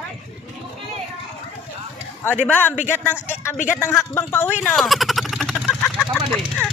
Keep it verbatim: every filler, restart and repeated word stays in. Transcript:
O, di ba? Ang bigat ng eh, ang bigat ng hakbang pauwi, no? Tama din.